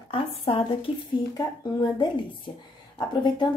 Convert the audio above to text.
assada que fica uma delícia. Aproveitando